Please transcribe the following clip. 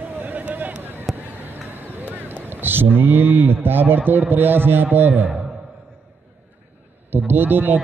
सुनील ताबड़तोड़ प्रयास यहाँ पर, तो दो दो मौके।